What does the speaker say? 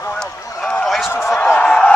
One hell of a high school football game.